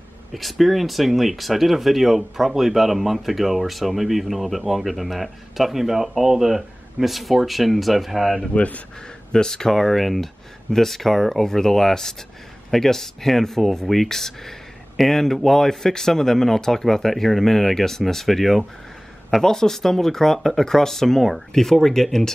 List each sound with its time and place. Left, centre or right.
0.3 s speech: centre
8.5 s speech: left
9.3 s speech: centre